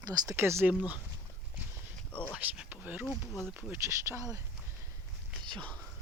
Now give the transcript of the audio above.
У нас таке зимно. Ось ми повирубували, повичищали. Все.